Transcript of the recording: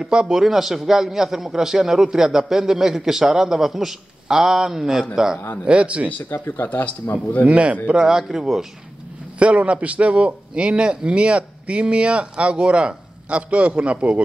Μπορεί να σε βγάλει μια θερμοκρασία νερού 35 μέχρι και 40 βαθμούς άνετα. Άνετα. Έτσι. Ή σε κάποιο κατάστημα που δεν Ναι, ακριβώς. Θέλω να πιστεύω είναι μια τίμια αγορά. Αυτό έχω να πω εγώ.